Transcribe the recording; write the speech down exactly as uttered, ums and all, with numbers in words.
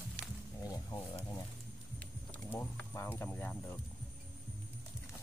Đây nhà, hổ ngựa cả nhà, cũng bốn ba bốn trăm gram được.